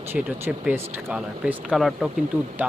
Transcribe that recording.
এটা হচ্ছে paste colour. Paste কালারটাও কিন্তু